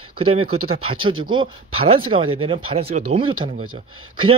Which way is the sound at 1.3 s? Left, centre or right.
Right.